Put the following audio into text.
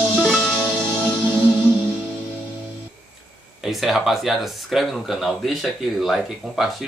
É isso aí, rapaziada. Se inscreve no canal, deixa aquele like, compartilha.